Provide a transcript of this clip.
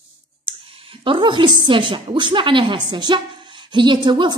نروح للسجع. وش معناها السجع؟ هي توافق.